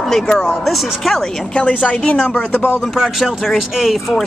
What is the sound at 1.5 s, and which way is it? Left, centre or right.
Speech, left.